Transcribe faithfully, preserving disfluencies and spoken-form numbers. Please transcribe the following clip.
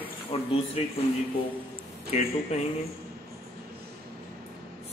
और दूसरी कुंजी को के टू कहेंगे।